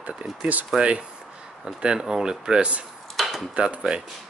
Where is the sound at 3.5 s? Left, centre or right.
Right.